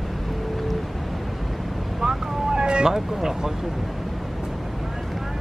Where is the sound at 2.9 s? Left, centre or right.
Centre.